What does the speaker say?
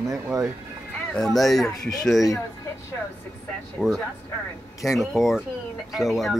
That way, and they, as you see, came apart. So I